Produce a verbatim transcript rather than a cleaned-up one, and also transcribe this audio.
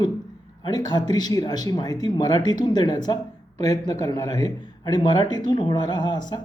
आणि खात्रीशीर अशी माहिती मराठीतून देण्याचा प्रयत्न करणार आहे आणि मराठीतून होणारा हा असा.